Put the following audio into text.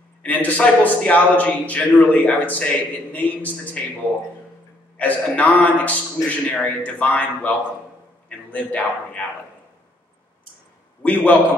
And in Disciples' theology, generally, I would say it names the table as a non-exclusionary divine welcome and lived out reality. We welcome